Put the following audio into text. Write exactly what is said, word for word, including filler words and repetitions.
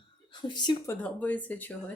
Всім подобається чогось.